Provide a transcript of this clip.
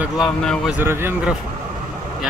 Главное озеро венгров. И